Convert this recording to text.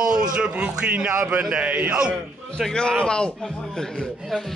Zijn broekie naar beneden. Oh, zeg ik nou allemaal.